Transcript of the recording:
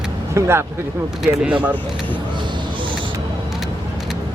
એમને આપ્યું છે, ડેલી તમારું.